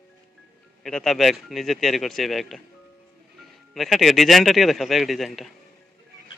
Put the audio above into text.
ଏଇଟା ତା ବ୍ୟାଗ୍, ନିଜେ ତିଆରି କରିଛି ଏ ବ୍ୟାଗ୍ଟା। ଦେଖା ଟିକେ ଡିଜାଇନଟା, ଟିକେ ଦେଖା ବ୍ୟାଗ୍ ଡିଜାଇନଟା।